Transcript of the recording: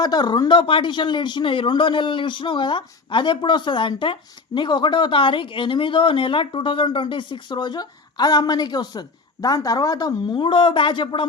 తర్వాత రెండో పార్టీషన్లు ఇడిచిన, ఈ రెండో నెలలు ఇడిచినావు కదా, అది ఎప్పుడు వస్తుంది అంటే నీకు 1వ తారీఖు 8వ నెల 2026 రోజు అది అమ్మనికి వస్తుంది. దాని తర్వాత మూడో బ్యాచ్ ఎప్పుడు?